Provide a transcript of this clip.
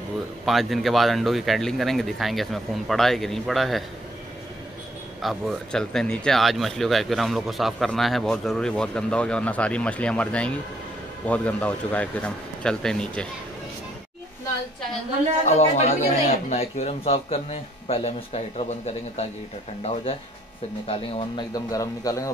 5 दिन के बाद अंडों की कैंडलिंग करेंगे, दिखाएंगे इसमें खून पड़ा है कि नहीं पड़ा है। अब चलते हैं नीचे। आज मछलियों का एक्वेरियम हम लोग को साफ़ करना है, बहुत ज़रूरी, बहुत गंदा हो गया, वरना सारी मछलियाँ मर जाएंगी। बहुत गंदा हो चुका है एक्वेरियम। चलते हैं नीचे। अब हम आ गए हैं अपना एक्वेरियम साफ़ करने। पहले हम इसका हीटर बंद करेंगे ताकि हीटर ठंडा हो जाए, फिर निकालेंगे, वरना एकदम गर्म निकालेंगे।